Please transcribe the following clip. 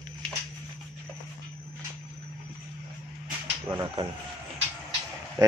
Anakan.